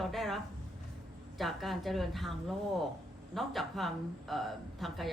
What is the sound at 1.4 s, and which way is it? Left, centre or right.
Speech, centre.